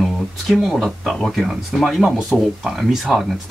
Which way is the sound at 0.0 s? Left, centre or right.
Centre.